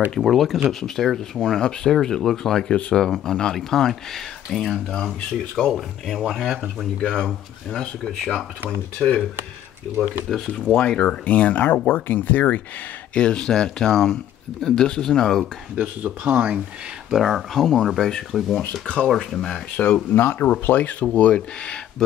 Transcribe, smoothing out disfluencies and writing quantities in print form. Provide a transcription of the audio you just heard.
We're looking up some stairs this morning. Upstairs it looks like it's a knotty pine, and you see it's golden. And what happens when you go, and that's a good shot between the two, you look at this is whiter, and our working theory is that this is an oak, this is a pine, but our homeowner basically wants the colors to match. So not to replace the wood, but